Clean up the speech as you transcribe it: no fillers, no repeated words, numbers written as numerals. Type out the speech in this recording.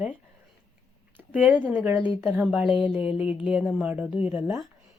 ಬೇರೆ ದಿನಗಳಲ್ಲಿ ಈ ತರಹ ಬಾಳೆ ಎಲೆಯಲ್ಲಿ ಇಡ್ಲಿಯನ್ನು ಮಾಡೋದು ಇರಲ್ಲ.